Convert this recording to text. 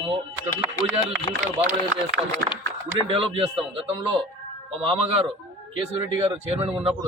ఇక్కడ ఉన్న పూజారుల జీవితాలు బాగుపడే చేస్తాము, గుడిని డెవలప్ చేస్తాము. గతంలో మా మామగారు కేశవరెడ్డి గారు చైర్మన్ ఉన్నప్పుడు.